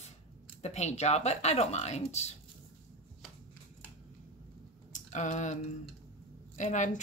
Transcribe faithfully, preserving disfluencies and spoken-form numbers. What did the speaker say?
the paint job, but I don't mind. Um, and I'm